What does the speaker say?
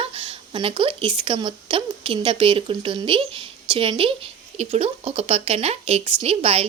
మనకు ఇసుక మొత్తం కింద పేరుకుంటుంది. చూడండి, ఇప్పుడు ఒక పక్కన ఎగ్స్ని బాయిల్.